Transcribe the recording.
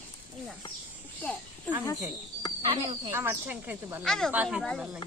না। আমি খাই। আমার ঠ্যাং খাইতে ভালো লাগে, পা খাইতে ভালো লাগে।